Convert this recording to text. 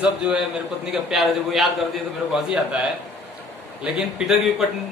सब जो है मेरे पत्नी का प्यार है, जब वो याद करती है तो मेरे को हंसी आता है। लेकिन पीटर की भी